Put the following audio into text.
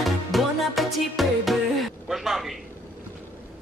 Bon appetit, baby. Where's mommy?